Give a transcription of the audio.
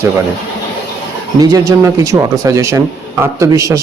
করে। নিজের জন্য কিছু অটো সাজেশন, আত্মবিশ্বাস।